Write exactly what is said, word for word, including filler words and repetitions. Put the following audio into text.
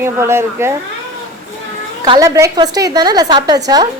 போல இருக்கு. காலைல பிரேக்ஃபாஸ்ட்டே இதுதானே, இல்லை சாப்பிட்டாச்சா?